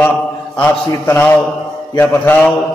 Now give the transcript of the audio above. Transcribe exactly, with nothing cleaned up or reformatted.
आपसी तनाव या पथराव।